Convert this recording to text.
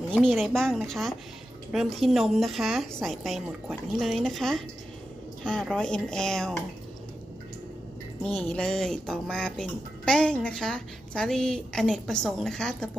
นี้มีอะไรบ้างนะคะ เริ่มที่นมนะคะ ใส่ไปหมดขวดนี้เลยนะคะ 500 ml นี่เลยต่อมาเป็นแป้งนะคะ สาลีอเนกประสงค์นะคะ